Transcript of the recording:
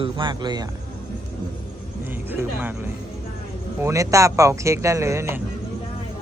คือมากเลยอ่ะ นี่คือมากเลย โอ้เนต้าเป่าเค้กได้เลยนะเนี่ย